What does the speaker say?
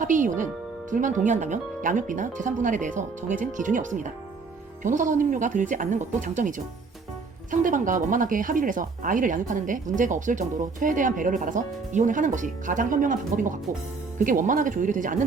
합의이혼은 둘만 동의한다면 양육비나 재산분할에 대해서 정해진 기준이 없습니다. 변호사 선임료가 들지 않는 것도 장점이죠. 상대방과 원만하게 합의를 해서 아이를 양육하는데 문제가 없을 정도로 최대한 배려를 받아서 이혼을 하는 것이 가장 현명한 방법인 것 같고, 그게 원만하게 조율이 되지 않는